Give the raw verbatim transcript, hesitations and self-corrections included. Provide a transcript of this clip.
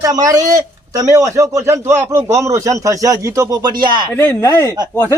તમારી તમે ઓછો ખોલશો ને તો આપણું ગોમ રોશન થશે હજી તો પોપટિયા. એટલે નહીં, ઓછો.